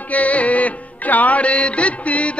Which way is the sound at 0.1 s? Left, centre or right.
Left.